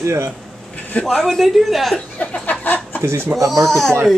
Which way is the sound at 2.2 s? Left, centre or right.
Left.